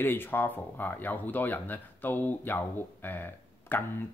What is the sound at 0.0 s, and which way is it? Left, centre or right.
Speech, left.